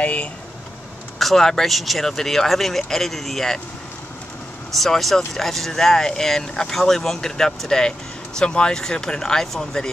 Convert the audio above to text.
Collaboration channel video. I haven't even edited it yet. So I still have to do that, and I probably won't get it up today. So I'm probably just going to put an iPhone video.